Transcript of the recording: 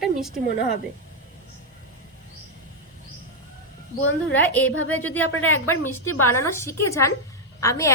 মিষ্টি মনে হবে। বন্ধুরা, এইভাবে যদি আপনারা একবার মিষ্টি বানানো শিখে যান, আমি